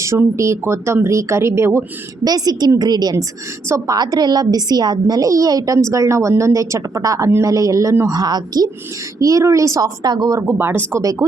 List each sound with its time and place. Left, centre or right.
0.0 s speech: right
2.2 s a woman's voice: right
9.1 s a woman's voice: right
10.0 s a woman's voice: right
10.4 s speech: right
11.0 s a woman's voice: right